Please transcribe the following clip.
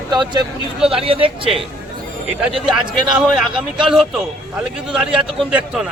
হচ্ছে পুলিশগুলো দাঁড়িয়ে দেখছে। এটা যদি আজকে না হয় আগামীকাল হতো, তাহলে কিন্তু দাঁড়িয়ে এতক্ষণ দেখতো না।